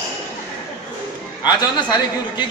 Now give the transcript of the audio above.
आ जाओ ना सारे, क्यों रुके?